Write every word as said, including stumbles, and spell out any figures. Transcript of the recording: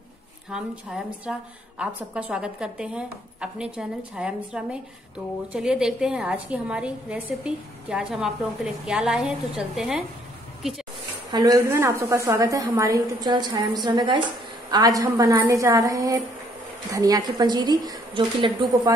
हम छाया मिश्रा आप सबका स्वागत करते हैं अपने चैनल छाया मिश्रा में। तो चलिए देखते हैं आज की हमारी रेसिपी कि आज हम आप लोगों के लिए क्या लाए हैं। तो चलते हैं kitchen. Hello everyone, आप सबका स्वागत है हमारे यूट्यूब चैनल छाया मिश्रा में। गाइस आज हम बनाने जा रहे हैं धनिया की पंजीरी, जो कि लड्डू गोपाल।